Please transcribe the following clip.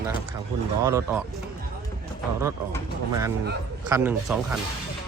นะครับข้างคุณล้อรถออก เอารถออกประมาณคันหนึ่งสองคัน